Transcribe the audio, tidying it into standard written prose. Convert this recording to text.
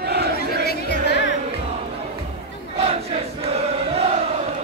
What do you think of that?